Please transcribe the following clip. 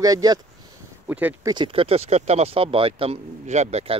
Egyet, úgyhogy picit kötözködtem, azt abba hagytam, zsebbe kell.